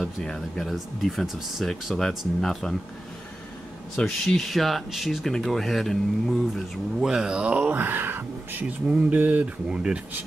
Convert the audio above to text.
Yeah, they've got a defense of 6, so that's nothing. So she shot. She's going to go ahead and move as well. She's wounded. Wounded.